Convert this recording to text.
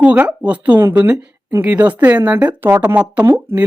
ఎక్కువగా వస్తూ ఉంటుంది. ఇంక ఇది వస్తే ఏంటంటే తోట మొత్తము నీళ్ళు.